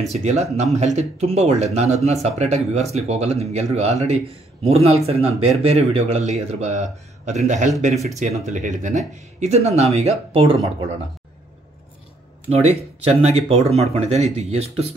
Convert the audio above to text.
ಇದೆಯಲ್ಲ, ನಮ್ಮ ಹೆಲ್ತಿಗೆ ತುಂಬ ಒಳ್ಳೇದು. ನಾನು ಅದನ್ನು ಸಪ್ರೇಟಾಗಿ ವಿವರಿಸ್ಲಿಕ್ಕೆ ಹೋಗಲ್ಲ, ನಿಮಗೆಲ್ಲರಿಗೂ ಆಲ್ರೆಡಿ 3-4 ಸರಿ ನಾನು ಬೇರೆ ಬೇರೆ ವಿಡಿಯೋಗಳಲ್ಲಿ ಅದರಿಂದ ಹೆಲ್ತ್ ಬೆನಿಫಿಟ್ಸ್ ಏನಂತೇಳಿ ಹೇಳಿದ್ದೇನೆ. ಇದನ್ನು ನಾವೀಗ ಪೌಡ್ರ್ ಮಾಡ್ಕೊಳ್ಳೋಣ. ನೋಡಿ, ಚೆನ್ನಾಗಿ ಪೌಡ್ರ್ ಮಾಡ್ಕೊಂಡಿದ್ದೇನೆ. ಇದು ಎಷ್ಟು